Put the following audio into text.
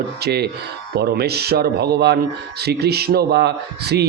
হচ্ছে পরমেশ্বর ভগবান শ্রীকৃষ্ণ বা শ্রী।